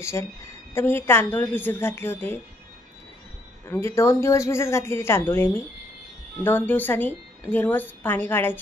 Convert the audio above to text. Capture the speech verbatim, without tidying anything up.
तर मी ही तांदूळ भिजत घातले होते, म्हणजे दोन दिवस भिजत घातलेले तांदूळ आहे मी. दोन दिवसांनी म्हणजे रोज पाणी काढायचे.